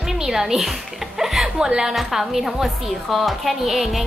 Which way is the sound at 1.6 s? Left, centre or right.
Centre.